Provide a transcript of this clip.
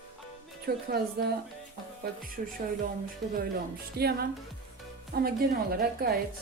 Çok fazla "Ah, bak şu şöyle olmuş, bu böyle olmuş" diyemem. Ama genel olarak gayet.